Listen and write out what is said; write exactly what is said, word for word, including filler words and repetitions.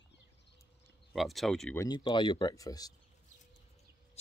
Right, I've told you, when you buy your breakfast,